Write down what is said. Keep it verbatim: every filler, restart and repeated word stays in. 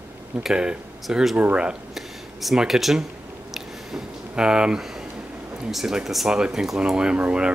Okay, so here's where we're at. This is my kitchen. Um, you can see like the slightly pink linoleum or whatever.